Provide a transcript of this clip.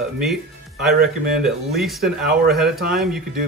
meat. I recommend at least an hour ahead of time. You could do